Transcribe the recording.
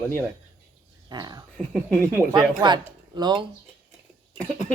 แล้วนี่อะไร อ้าว นี่หมดแล้ว คว่ำขวดลง